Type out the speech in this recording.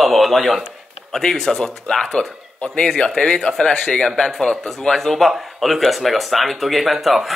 Valahol nagyon. A Davis az ott, látod? Ott nézi a tévét, a feleségem bent van ott a zuhanyzóba, a Lucas meg a számítógépen.